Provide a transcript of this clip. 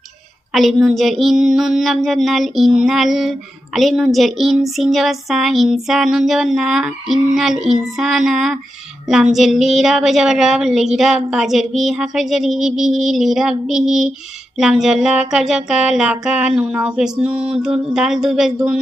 আলিফ নুন জের ইন, নুন লাম জের নাল, ইন্নাল। আলিফ নুন জের ইন, সিন জবর সা, ইনসা, নুন জবর না, ইন্নাল ইনসানা। লাম জের লি, রা জবর রাব, লি রাব, বা জের বি, হা খাড়া জের হি, বিহি, লি রাব বিহি। লাম জের লা, কাফ জের কা, লা কা, নুন ওয়াও পেশ নু, দাল দুই পেশ দুন।